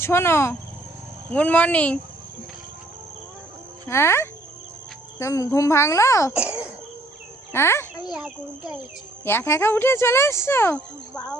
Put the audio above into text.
শোনো, good morning. হ্যাঁ, তুমি ঘুম ভাঙলো? হ্যাঁ, একা একা উঠে চলে এসছো?